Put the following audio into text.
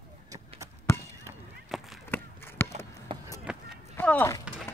Oh.